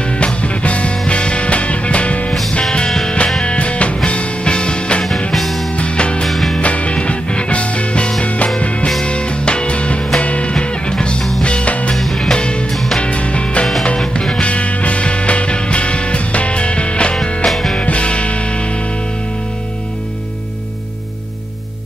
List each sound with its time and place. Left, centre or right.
0.0 s music: left
3.4 s music: left
5.3 s music: centre
5.8 s music: left
6.2 s music: centre
6.6 s music: left
11.9 s music: centre
12.3 s music: centre
12.7 s music: centre
13.0 s music: left
14.4 s music: left
17.5 s music: centre
17.7 s music: left